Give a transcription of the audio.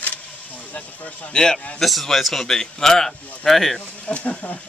Is that the first time? Yeah, this is the way it's going to be. All right, right here.